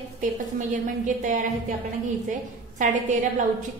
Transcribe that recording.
टेपचं measurement जे तयार आहे ते आपल्याला घ्यायचं आहे. 13.5 ब्लाऊजची.